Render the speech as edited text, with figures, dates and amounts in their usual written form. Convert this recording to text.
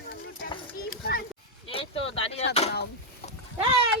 এই তো দাঁড়িয়ে।